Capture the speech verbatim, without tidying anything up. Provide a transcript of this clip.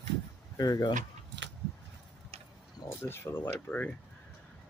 Here we go. All this for the library.